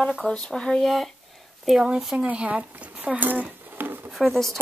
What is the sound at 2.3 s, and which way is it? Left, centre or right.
Speech, right.